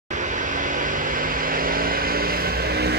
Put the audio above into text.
(no speech)